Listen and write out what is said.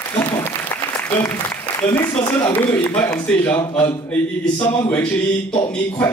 Now, the next person I'm going to invite on stage is someone who actually taught me quite